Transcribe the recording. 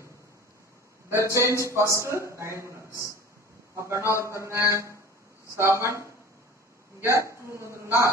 Interchange first diagonals. அப்ப என்ன வரும் பாருங்க, 7 இங்க 2 வந்துருங்களா?